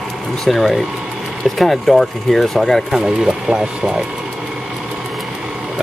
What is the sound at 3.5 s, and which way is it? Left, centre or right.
Speech, centre.